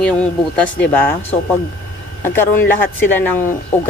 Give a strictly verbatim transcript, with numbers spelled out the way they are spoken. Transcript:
Yung butas, 'di ba? So pag nagkaroon lahat sila ng ugat,